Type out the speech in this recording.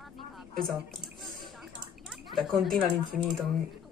Esatto. Dai, continua all'infinito.